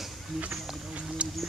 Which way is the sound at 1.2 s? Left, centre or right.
Right.